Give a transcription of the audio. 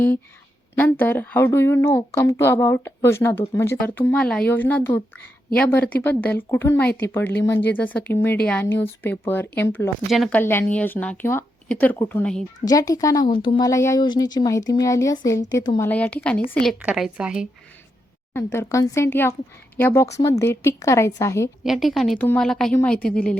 नंतर "How do you know come to about Yojana Doot?" म्हणजे तर तुम्हाला योजना दूत या भरतीबद्दल कुठून माहिती पडली, म्हणजे जसं की media, newspaper, employ, जनकल्याण योजना किंवा इतर कुठूनही. ज्या ठिकाणाहून तुम्हाला या योजनेची माहिती मिळाली असेल, ते तुम्हाला या ठिकाणी सिलेक्ट करायचं आहे. नंतर कन्सेंट या बॉक्समध्ये टिक करायचं आहे. या ठिकाणी तुम्हाला काही माहिती दिलेली.